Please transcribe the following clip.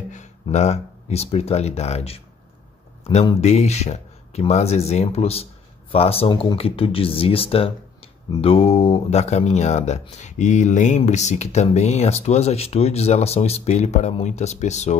na espiritualidade. Não deixa que más exemplos façam com que tu desista da caminhada. E lembre-se que também as tuas atitudes, elas são espelho para muitas pessoas.